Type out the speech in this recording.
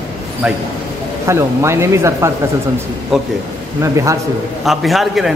Mike. Hello, my name is Arfat Faisal Shamsi. Okay. मैं बिहार से हूँ। आप बिहार के रहने